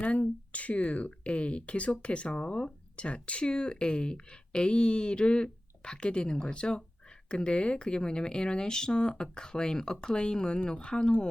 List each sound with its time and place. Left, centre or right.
0.0 s speech: left